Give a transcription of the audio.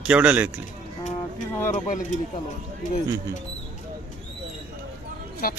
केवढ्याला विकली? 30,000 रुपयाला दिली कालवड. हम्म.